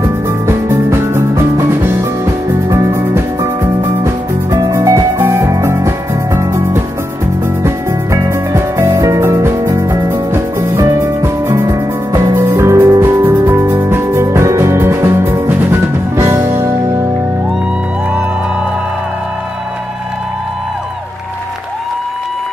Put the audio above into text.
(no speech)